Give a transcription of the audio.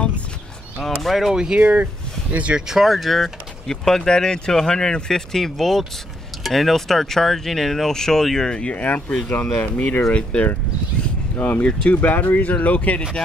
Right over here is your charger. You plug that into 115 volts and it'll start charging, and it'll show your amperage on that meter right there. Your two batteries are located down.